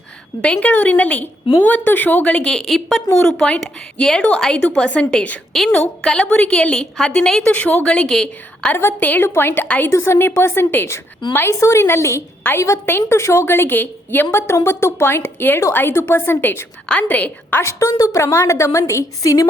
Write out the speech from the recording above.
ಬೆಂಗಳೂರಿನಲ್ಲಿ 30 ಶೋಗಳಿಗೆ 23.25%, ಇನ್ನು ಕಲಬುರಗಿಯಲ್ಲಿ 15 ಶೋಗಳಿಗೆ 67.50%, ಮೈಸೂರಿನಲ್ಲಿ 58 ಶೋಗಳಿಗೆ 89.25%. ಅಂದ್ರೆ ಅಷ್ಟೊಂದು ಪ್ರಮಾಣದ ಮಂದಿ ಸಿನಿಮಾ.